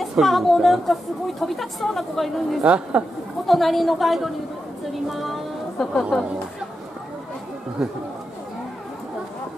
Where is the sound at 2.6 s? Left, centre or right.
Right.